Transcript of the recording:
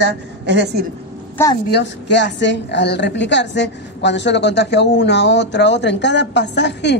Es decir, cambios que hace al replicarse, cuando yo lo contagio a uno, a otro, a otro, en cada pasaje.